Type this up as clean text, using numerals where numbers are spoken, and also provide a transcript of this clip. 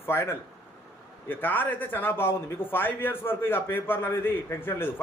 Final. ఇక car అయితే చాలా బాగుంది. మీకు 5 ఇయర్స్ వరకు ఇక పేపర్లు అనేది టెన్షన్ లేదు.